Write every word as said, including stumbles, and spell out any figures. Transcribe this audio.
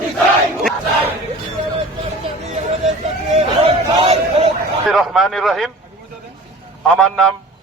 রহমান রহিম। আমার নাম।